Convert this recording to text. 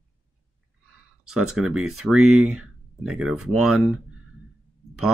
So that's going to be 3, negative 1,